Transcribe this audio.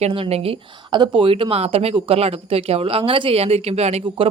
വെക്കണമെന്നുണ്ടെങ്കിൽ അത് പോയിട്ട് മാത്രമേ കുക്കറിൽ അടുപ്പത്ത് വെക്കാവുള്ളൂ. അങ്ങനെ ചെയ്യാണ്ടിരിക്കുമ്പോഴാണ് ഈ കുക്കർ.